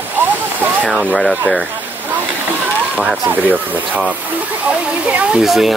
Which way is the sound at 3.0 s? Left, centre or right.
Right.